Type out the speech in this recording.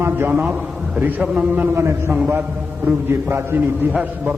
জনক, ঋষভনন্দনগণের সংবাদ রূপ যে প্রাচীন ইতিহাস।